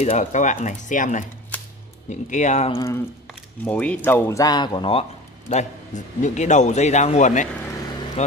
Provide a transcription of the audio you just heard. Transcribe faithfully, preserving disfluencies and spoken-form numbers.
Bây giờ các bạn này xem này, những cái uh, mối đầu ra của nó đây, những cái đầu dây ra nguồn đấy. Nó.